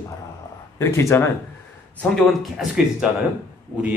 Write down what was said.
마라. 이렇게 있잖아요. 성경은 계속해서 있잖아요. 우리.